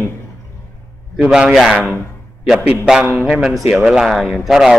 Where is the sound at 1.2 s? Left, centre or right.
Centre.